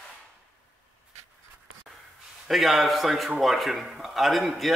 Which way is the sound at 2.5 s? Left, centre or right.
Centre.